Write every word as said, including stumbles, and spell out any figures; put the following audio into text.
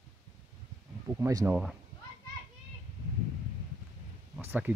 Um pouco mais nova. Vou mostrar aqui.